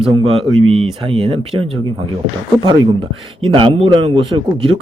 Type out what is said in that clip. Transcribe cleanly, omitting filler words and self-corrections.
감성과 의미 사이에는 필연적인 관계가 없다. 그 바로 이겁니다. 이 나무라는 것을 꼭 이렇게.